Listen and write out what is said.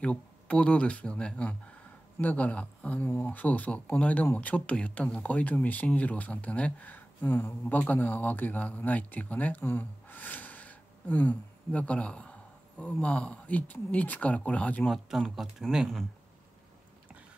よっぽどですよね。うん。だから、そうそう、この間もちょっと言ったんだけど、小泉進次郎さんってね、うん、バカなわけがないっていうかね、うん。うん。だから、まあ、いつからこれ始まったのかっていうね、うん。